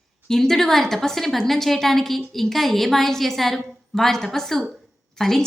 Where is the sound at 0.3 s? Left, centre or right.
Centre.